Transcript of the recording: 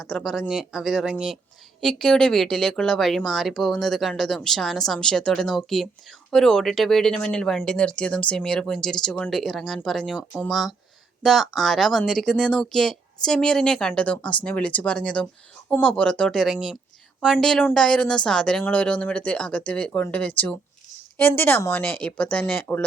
യാത്ര പറഞ്ഞ് അവരിറങ്ങി. ഇക്കയുടെ വീട്ടിലേക്കുള്ള വഴി മാറിപ്പോവുന്നത് കണ്ടതും ഷാന സംശയത്തോടെ നോക്കി. ഒരു ഓടിട്ട വീടിന് മുന്നിൽ വണ്ടി നിർത്തിയതും സമീർ പുഞ്ചിരിച്ചുകൊണ്ട് ഇറങ്ങാൻ പറഞ്ഞു. ഉമ്മ, ദാ ആരാ വന്നിരിക്കുന്നേ നോക്കിയേ. സമീറിനെ കണ്ടതും അസ്ന വിളിച്ചു പറഞ്ഞതും ഉമ്മ പുറത്തോട്ടിറങ്ങി. വണ്ടിയിലുണ്ടായിരുന്ന സാധനങ്ങൾ ഓരോന്നുമെടുത്ത് അകത്ത് കൊണ്ടുവച്ചു. എന്തിനാ മോനെ ഇപ്പൊ തന്നെ ഉള്ളത്?